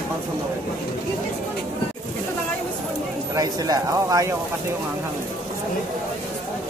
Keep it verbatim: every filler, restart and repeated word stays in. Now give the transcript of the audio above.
Try sila. Ako kaya ko kasi yung anghang.